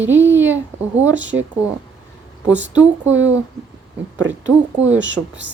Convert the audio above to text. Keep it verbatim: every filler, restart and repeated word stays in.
Горщику, постукую, притукую, щоб.